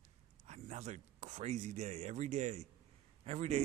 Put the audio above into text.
Another crazy day. Every day. Every day.